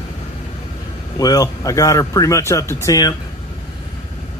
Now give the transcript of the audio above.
Well, I got her pretty much up to temp.